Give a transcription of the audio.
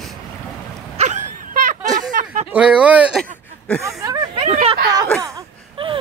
Wait, what? I've never been in a.